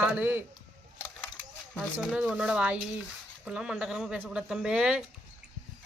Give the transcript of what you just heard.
ஆளு. அது சொன்னது உன்னோட வாய். இப்படிலாம் மண்டகரமாக பேசக்கூடாது தம்பி.